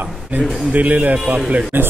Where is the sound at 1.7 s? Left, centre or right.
Right.